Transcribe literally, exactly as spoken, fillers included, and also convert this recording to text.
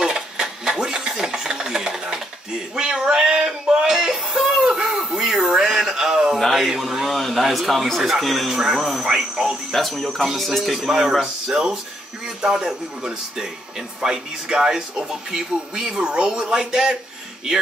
What do you think Julian and I did? We ran, boy! We ran away. Now you wanna run. Now it's common sense can run. Fight all these That's when your common sense kicking in, bro. Ourselves. You really thought that we were gonna stay and fight these guys over people we even roll with like that? You're